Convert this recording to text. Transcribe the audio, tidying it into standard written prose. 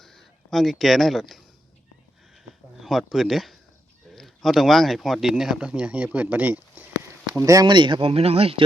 วางแก่ๆในรถหอดพื้นเด้ เขาต้องวางให้หอดดินนะครับเนาะเฮียพื้นบัดนี้ ผมแทงมานี่ครับผมพี่น้องเฮ้ยเจอ